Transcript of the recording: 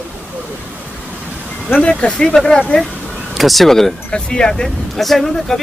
इमरान भाई खस्सी बकरा आते हैं? खस्सी बकरे। खस्सी आते हैं। अच्छा इमरान भाई, कभी।